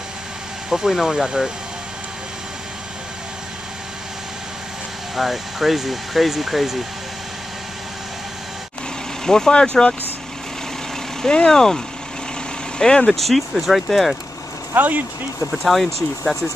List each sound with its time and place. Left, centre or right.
0.7 s speech: centre
5.1 s speech: centre
9.2 s speech: centre
11.2 s speech: centre
13.1 s speech: centre
14.8 s speech: right
15.5 s speech: centre